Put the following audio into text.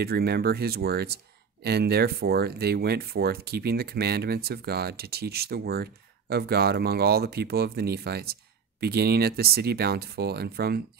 Remember his words, and therefore they went forth, keeping the commandments of God, to teach the word of God among all the people of the Nephites, beginning at the city Bountiful, and from